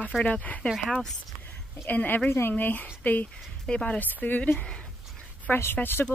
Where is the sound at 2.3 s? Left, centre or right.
Left.